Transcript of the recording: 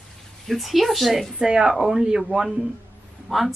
It's he or she? They are only one. One.